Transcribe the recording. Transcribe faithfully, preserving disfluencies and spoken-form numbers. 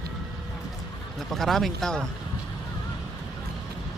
Napakaraming tao.